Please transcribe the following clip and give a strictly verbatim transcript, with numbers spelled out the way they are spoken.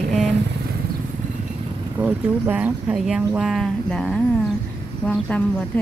Em, cô chú bác thời gian qua đã quan tâm và theo.